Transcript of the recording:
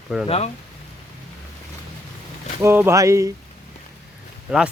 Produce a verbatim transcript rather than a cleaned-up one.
করো না। ও ভাই।